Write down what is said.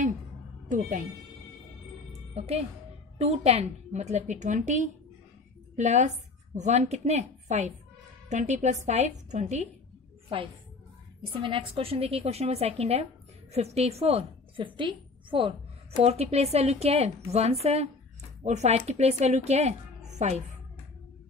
Time, 2 time. Okay, 2 10 मतलब कि 20 plus 1 कितने 5, 20 प्लस 5 25। इसी में नेक्स्ट क्वेश्चन देखिए, question number second है 54 54, 4 की प्लेस वैल्यू क्या है, 1 है, और 5 की प्लेस वैल्यू क्या है, 5।